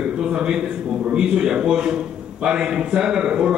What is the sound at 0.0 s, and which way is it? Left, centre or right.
A man's voice, centre.